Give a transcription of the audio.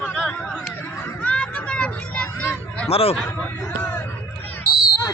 মারো।